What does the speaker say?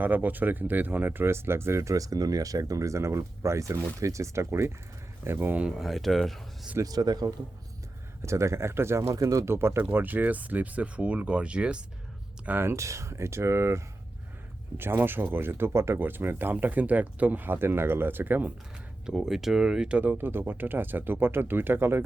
সারা বছরে কিন্তু এই ধরনের dress, luxury dress কিন্তু নিয়ে আসে একদম রিজনেবল প্রাইসের মধ্যেই চেষ্টা করি। এবং এটার স্লিভসটা দেখাও তো। আচ্ছা দেখেন, একটা জামার কিন্তু dupatta gorgeous, স্লিভসে full gorgeous, and এটার জামা সহ গর্জিয়াস, দোপাট্টা গর্জিয়াস, মানে দামটা কিন্তু একদম হাতের নাগালে আছে, কেমন? তো এটা দাও তো দোপাট্টাটা। আচ্ছা, দোপাট্টার দুইটা কালার।